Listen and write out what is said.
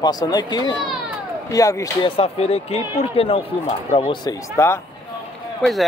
Passando aqui e avistei essa feira aqui, por que não filmar pra vocês, tá? Pois é.